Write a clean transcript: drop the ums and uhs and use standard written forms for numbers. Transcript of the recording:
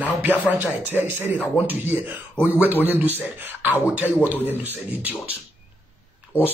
Now, Biafran child said it. I want to hear what Onyendu said. I will tell you what Onyendu said, idiot.